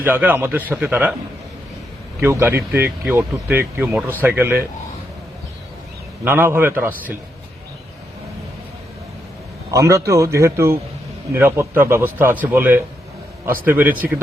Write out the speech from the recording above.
জায়গায় আমাদের সাথে তারা কেউ গাড়িতে, কেউ অটোতে, কেউ মোটরসাইকেলে নানাভাবে তারা আসছিল। আমরা তো যেহেতু নিরাপত্তা ব্যবস্থা আছে বলে আসতে পেরেছি, কিন্তু।